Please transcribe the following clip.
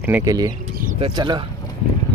देखने के लिए। तो चलो।